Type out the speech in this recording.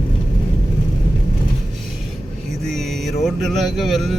ఇది ఈ రోడ్డు ఇలాగ.